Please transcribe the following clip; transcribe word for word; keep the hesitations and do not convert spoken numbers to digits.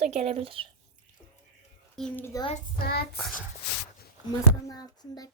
Da gelebilir. yirmi dört saat masanın altında.